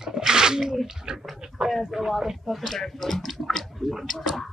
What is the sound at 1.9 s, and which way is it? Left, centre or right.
Speech, centre.